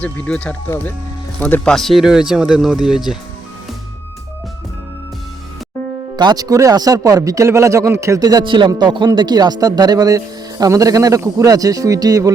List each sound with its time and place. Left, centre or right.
0.0 s speech: centre
1.6 s speech: centre
2.0 s speech: centre
6.1 s speech: right
8.2 s a man's voice: right